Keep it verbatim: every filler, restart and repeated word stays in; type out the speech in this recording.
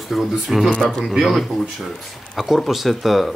Его досветил, так он белый получается. А корпус это